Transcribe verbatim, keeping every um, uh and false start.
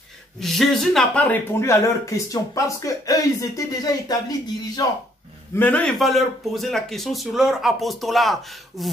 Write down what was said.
Jésus n'a pas répondu à leurs questions parce que eux, ils étaient déjà établis dirigeants. Maintenant, il va leur poser la question sur leur apostolat.